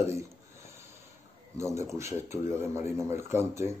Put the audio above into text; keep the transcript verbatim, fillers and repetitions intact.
Cádiz, donde cursé estudios de marino mercante.